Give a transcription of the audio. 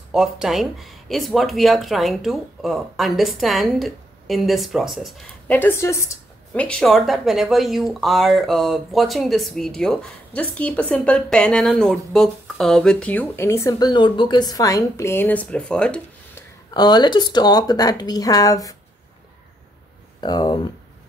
Of time is what we are trying to understand in this process. Let us just make sure that whenever you are watching this video, just keep a simple pen and a notebook with you. Any simple notebook is fine, plain is preferred. Let us talk that we have